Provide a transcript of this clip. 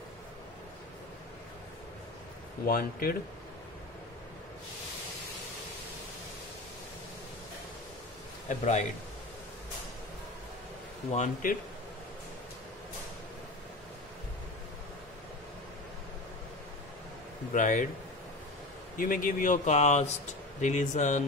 Wanted a bride. Wanted bride. You may give your caste, religion,